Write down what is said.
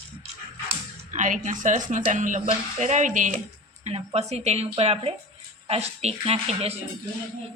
આ રીતના સરસ મજાનું લબર પહેરાવી દઈએ અને પછી તેની ઉપર આપણે આ સ્ટીક નાખી દઈશું.